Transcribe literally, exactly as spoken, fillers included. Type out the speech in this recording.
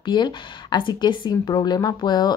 Piel, así que sin problema puedo.